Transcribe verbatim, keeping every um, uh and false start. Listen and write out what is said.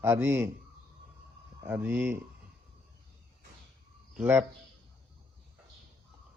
อันนี้ อันนี้ แลบ